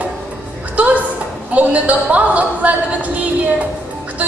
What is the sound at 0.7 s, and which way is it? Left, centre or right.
A woman's voice, right.